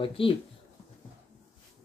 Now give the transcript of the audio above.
Aqui.